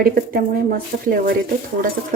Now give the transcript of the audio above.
कढीपत्त्यामुळे मस्त फ्लेवर येतो. थोडासा.